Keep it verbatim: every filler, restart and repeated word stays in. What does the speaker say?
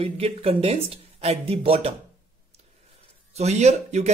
It gets condensed at the bottom. So here you can